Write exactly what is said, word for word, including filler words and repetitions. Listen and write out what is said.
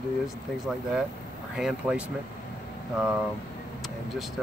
Ideas and things like that, our hand placement, um, and just.